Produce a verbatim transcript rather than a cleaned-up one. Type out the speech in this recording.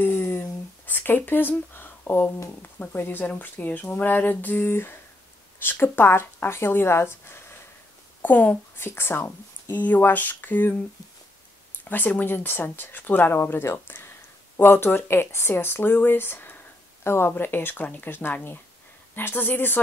Escapism, ou como é que eu ia dizer em português? Uma maneira de escapar à realidade com ficção. E eu acho que vai ser muito interessante explorar a obra dele. O autor é C S Lewis, a obra é As Crónicas de Nárnia. Nestas edições